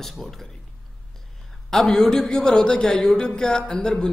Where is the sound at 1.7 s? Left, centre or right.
Centre.